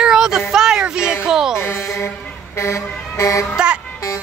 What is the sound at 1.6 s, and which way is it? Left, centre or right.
Speech, left.